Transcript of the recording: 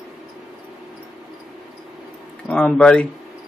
Come on, buddy.